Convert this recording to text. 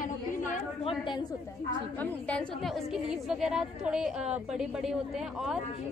Canopy layer बहुत dense होता है, हम डेंस होता है, उसकी लीव्स वगैरह थोड़े बड़े बड़े होते हैं और।